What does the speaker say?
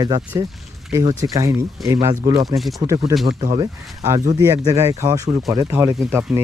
যাচ্ছে। এই হচ্ছে কাহিনী। এই মাছগুলো আপনাকে খুঁটে খুঁটে ধরতে হবে, আর যদি এক জায়গায় খাওয়া শুরু করে তাহলে কিন্তু আপনি।